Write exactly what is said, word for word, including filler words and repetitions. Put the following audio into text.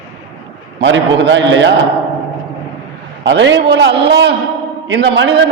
மாறி போகுதா இல்லையா? அதே போல அல்லாஹ் இந்த மனிதன்.